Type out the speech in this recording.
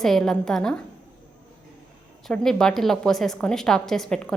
వేయాలంతానా. చూడండి, బాటిల్లో పోసేసుకొని స్టాక్ చేసి పెట్టుకొని.